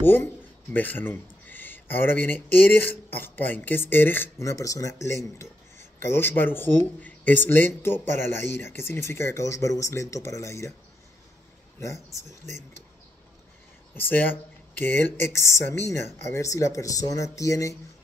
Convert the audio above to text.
Um Bejanum. Ahora viene Erech Achpaim. ¿Qué es Erech? Una persona lento. Kadosh Baruj Hu es lento para la ira. ¿Qué significa que Kadosh Baruj es lento para la ira? ¿Verdad? Es lento. O sea, que él examina a ver si la persona tiene